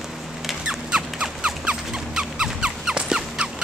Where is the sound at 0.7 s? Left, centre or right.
Centre.